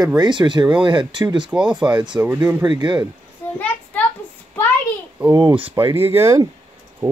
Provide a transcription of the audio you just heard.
Good racers here. We only had 2 disqualified, so we're doing pretty good. So next up is Spidey. Oh, Spidey again?